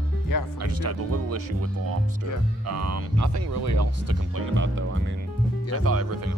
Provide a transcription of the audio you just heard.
Yeah, I just had a little issue with the lobster. Yeah. Nothing really else to complain about, though. I mean, I thought everything